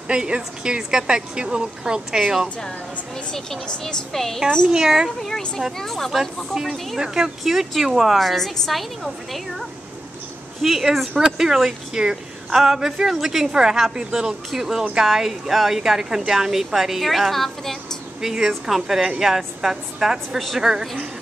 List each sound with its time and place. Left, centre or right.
0.1 s a woman's voice: centre
3.3 s speech: centre
4.1 s speech: centre
4.6 s a woman's voice: centre
5.8 s speech: centre
6.1 s a woman's voice: centre